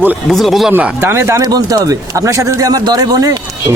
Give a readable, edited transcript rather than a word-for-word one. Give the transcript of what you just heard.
বুঝলাম না। দামে দামে বলতে হবে। আপনার সাথে যদি আমার দরে বনে।